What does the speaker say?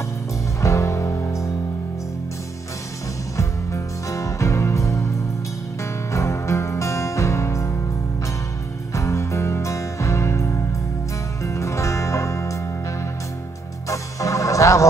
I've